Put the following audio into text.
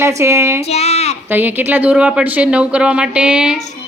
છે? 4. તો અહીંયા કેટલા દોરવા પડશે 9 કરવા માટે?